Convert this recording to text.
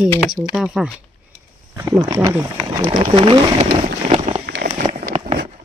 Thì chúng ta phải mở ra để chúng ta tưới nước.